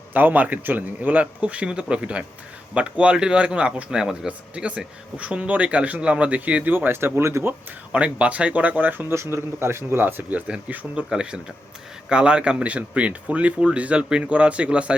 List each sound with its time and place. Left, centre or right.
0.1 s speech: right
7.9 s speech: centre